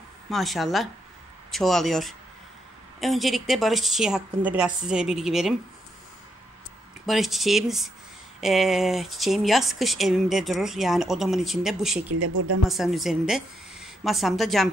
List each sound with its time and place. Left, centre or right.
0.3 s speech: centre
7.1 s speech: centre
12.1 s speech: right
12.6 s speech: centre